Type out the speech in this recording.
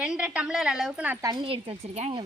2.5 tumbler அளவுக்கு நான் தண்ணி எடுத்து வச்சிருக்கேன். இங்கே.